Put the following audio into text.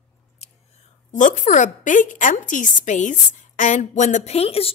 Look for a big empty space, and when the paint is